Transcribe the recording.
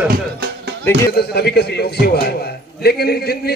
देखिए तो सभी के सहयोग से हुआ है, लेकिन जितनी।